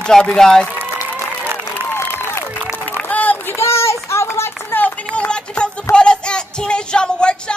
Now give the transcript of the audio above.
Job, you guys. You guys, I would like to know if anyone would like to come support us at Teenage Drama Workshop.